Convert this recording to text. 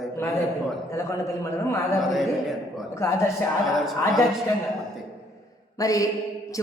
మాదాయపల్లి, తలకొండపల్లి మండలం మాదాపల్లి అనుకోవాలి. ఒక ఆదర్శ ఆధ్యాత్మికంగా. అంతే. మరి.